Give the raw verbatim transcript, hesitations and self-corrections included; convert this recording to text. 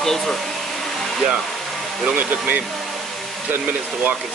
Closer. Yeah, it only took me ten minutes to walk.